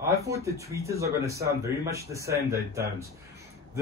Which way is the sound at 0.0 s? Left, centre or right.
Centre.